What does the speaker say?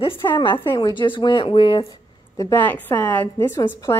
This time I think we just went with the back side. This one's plain.